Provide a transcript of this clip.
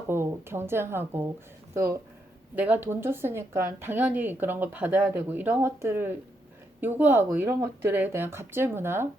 경쟁하고 또 내가 돈 줬으니까 당연히 그런 걸 받아야 되고 이런 것들을 요구하고 이런 것들에 대한 갑질 문화.